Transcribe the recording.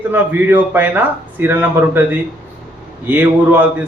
Video పైన serial number ఉంటుంది. ఏ ఊరు వాళ్ళు.